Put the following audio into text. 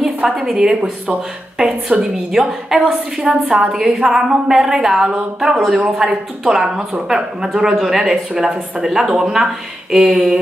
E fate vedere questo pezzo di video ai vostri fidanzati che vi faranno un bel regalo, però ve lo devono fare tutto l'anno, non solo, però a maggior ragione adesso che è la festa della donna e